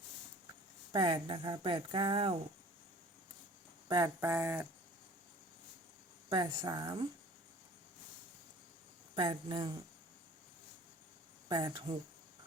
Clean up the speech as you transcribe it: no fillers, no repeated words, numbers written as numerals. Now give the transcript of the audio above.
8นะคะ89 88 83 81 86